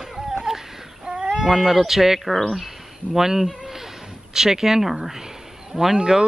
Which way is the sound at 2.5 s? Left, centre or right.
Centre.